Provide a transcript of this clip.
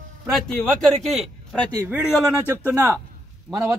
ప్రతి ఒక్కరికి ప్రతి వీడియోలోనే చెప్తున్నా, మన వద్ద.